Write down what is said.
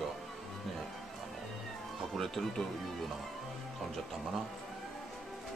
がね、隠れてるというような感じだったんかな。